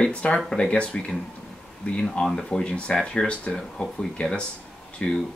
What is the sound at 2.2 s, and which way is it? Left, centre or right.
Speech, centre.